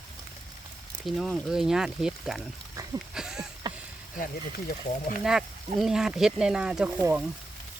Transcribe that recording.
พี่น้องเอ้ย ญาติเห็ดกัน ญาติเห็ดในที่เจ้าของบ่ นักญาติเห็ดในนาเจ้าของ